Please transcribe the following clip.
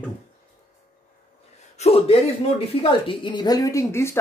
So there is no difficulty in evaluating this.